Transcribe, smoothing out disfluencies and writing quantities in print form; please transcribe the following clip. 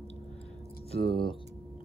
The